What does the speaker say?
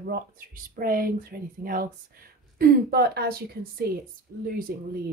Rot through spraying, through anything else. But as you can see, it's losing leaves.